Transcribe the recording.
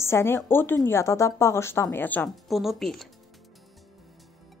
Səni o dünyada da bağışlamayacağam. Bunu bil.